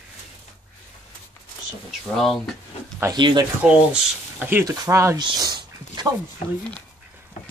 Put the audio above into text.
Something's wrong. I hear the calls. I hear the cries. Come, please.